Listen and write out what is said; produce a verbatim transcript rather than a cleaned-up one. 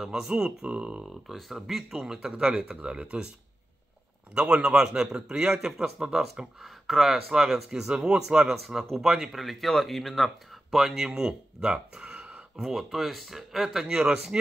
Мазут, то есть битум и так далее, и так далее. То есть довольно важное предприятие в Краснодарском крае, Славянский завод, Славянск на Кубани, прилетело именно по нему, да. Вот, то есть это не Роснефть.